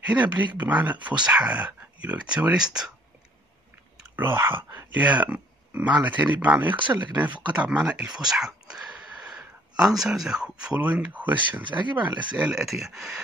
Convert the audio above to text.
هنا break بمعنى فسحة، يبقى بتساوي rest، راحة. ليها معنى تاني بمعنى يكسر، لكن هي في القطعة بمعنى الفسحة. Answer the following questions. أجيب على الأسئلة الآتية.